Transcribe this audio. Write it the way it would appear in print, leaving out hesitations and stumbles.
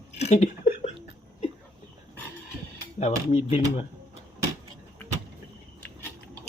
แล้วว่ามีดบินมา